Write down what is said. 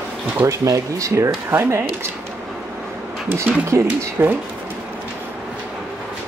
Of course, Maggie's here. Hi, Mags. You see the kitties, right?